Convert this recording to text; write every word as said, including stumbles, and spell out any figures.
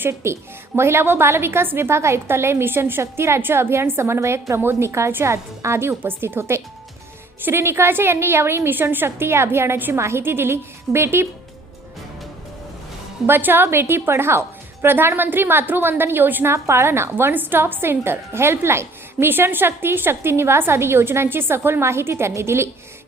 शेट्टी, महिला व बालविकास विभाग आयुक्तालय, मिशन शक्ती राज्य अभियान समन्वयक प्रमोद निकाळजे आद- आदी उपस्थित होते. श्री निकाळजे यांनी यावेळी मिशन शक्ती या अभियानाची माहिती दिली. बेटी बचाव बेटी पढाव, प्रधानमंत्री मातृवंदन योजना, पाळणा, one stop centre, helpline, mission Shakti, Shakti Niwas आदी योजनांची सखोल माहिती त्यांनी दिली.